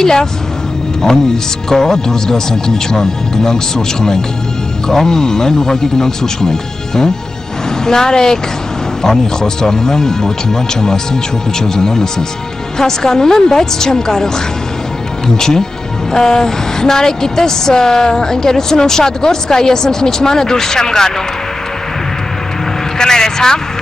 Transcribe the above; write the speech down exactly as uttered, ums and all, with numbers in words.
Լավ։ Անի, իսկ կարո՞ղ ա դուրս գաս ընդմիջման, գնանք սուրճ խմենք։ Կամ էլ ուղղակի գնանք սուրճ խմենք, հա։ Նարեկ։ Անի, խոստանում եմ, ոչ մի բան չեմ ասի, ինչ որ դու չես ուզենա լսես։ Հասկանում եմ, բայց չեմ կարող։ Ինչի՞։ Նարեկ, գիտես, ընկերությունում շատ գործ կա, ես ընդմիջմանը դուրս չեմ գալու։ Կներես, հա։